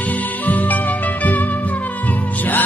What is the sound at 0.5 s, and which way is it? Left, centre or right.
Music, left.